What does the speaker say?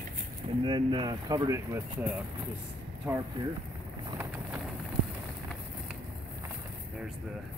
And then covered it with this tarp here. There's the